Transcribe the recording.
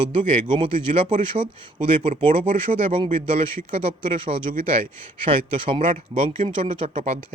উদ্যোগে গোমতী জেলা পরিষদ, উদয়পুর পৌর পরিষদ এবং বিদ্যালয় শিক্ষা দপ্তরের সহযোগিতায় সাহিত্য সম্রাট বঙ্কিমচন্দ্র চট্টোপাধ্যায়।